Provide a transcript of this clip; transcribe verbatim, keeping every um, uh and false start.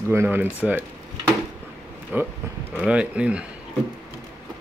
Going on inside. Oh, lightning.